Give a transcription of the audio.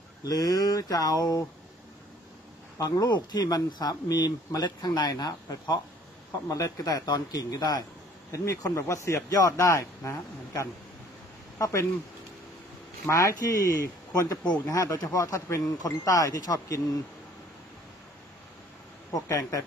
หรือจะเอา บางลูกที่มันมีเมล็ดข้างในนะฮะไปเพาะเมล็ดก็ได้ตอนกิ่งก็ได้ เห็นมีคนแบบว่าเสียบยอดได้นะฮะเหมือนกัน ถ้าเป็น ไม้ที่ควรจะปลูกนะฮะโดยเฉพาะถ้าเป็นคนใต้ที่ชอบกิน พวกแกงไต